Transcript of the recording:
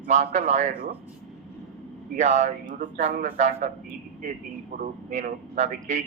మా అక్క లాయరు. ఇక యూట్యూబ్ ఛానల్ దాంట్లో తీపిచ్చేసి ఇప్పుడు నేను నాది కేక్.